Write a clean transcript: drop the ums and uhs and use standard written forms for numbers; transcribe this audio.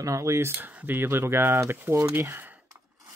But not least, the little guy, the Corgi.